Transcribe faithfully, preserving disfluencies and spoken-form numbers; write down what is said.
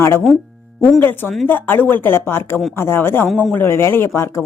ஆடவும், உங்கள் சொந்த அலுவல்களை பார்க்கவும், அதாவது அவங்கவுங்களோட வேலையை பார்க்கவும்.